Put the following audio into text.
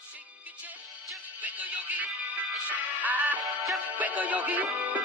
Just wiggle your heel. Just wiggle your heel.